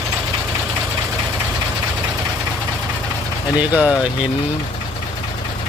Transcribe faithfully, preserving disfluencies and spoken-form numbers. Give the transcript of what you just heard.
อันนี้ก็หิน